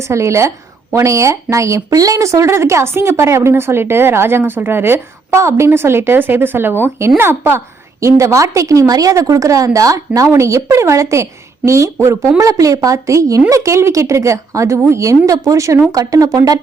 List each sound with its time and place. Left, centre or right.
0.0 s a woman's voice: right
8.0 s a woman's voice: right
12.4 s a woman's voice: right
15.9 s speech: right